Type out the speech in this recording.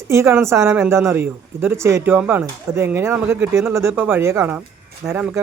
ഈ കാണുന്ന സാധനം എന്താണെന്നറിയോ? ഇതൊരു ചേറ്റുപാമ്പാണ്. അത് എങ്ങനെയാണ് നമുക്ക് കിട്ടിയെന്നുള്ളത് ഇപ്പോൾ വഴിയെ കാണാം. നേരെ നമുക്ക്.